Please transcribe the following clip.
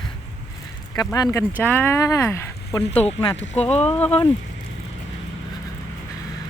กลับบ้านกันจ้า ฝนตกนะทุกคน